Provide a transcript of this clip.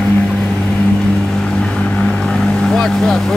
Watch for that.